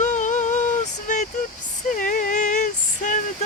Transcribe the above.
Ve dipsiz sevda.